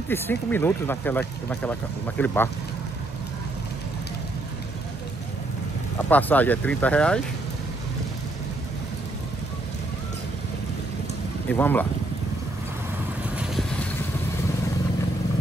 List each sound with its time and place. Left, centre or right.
0.1 s speech: centre
6.0 s speech: centre
11.4 s speech: centre
13.4 s boat: centre